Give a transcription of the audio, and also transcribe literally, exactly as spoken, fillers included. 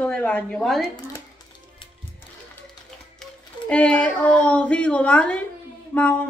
De baño, ¿vale? Eh, os digo, ¿vale? Más o